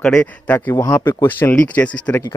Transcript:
करे ताकि वहाँ पे क्वेश्चन लीक जैसी इस तरह की।